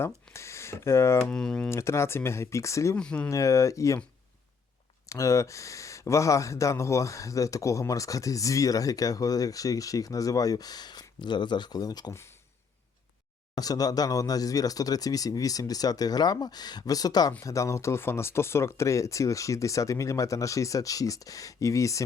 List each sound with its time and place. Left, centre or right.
0.3 s speech: left
1.3 s speech: centre
1.7 s speech: left
3.0 s speech: centre
3.2 s speech: left
5.0 s speech: left
13.6 s speech: left
17.4 s speech: left